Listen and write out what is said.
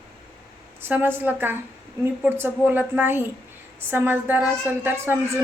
समजलं का? मी पुढचं बोलत नाही. समजदार असेल तर समजून.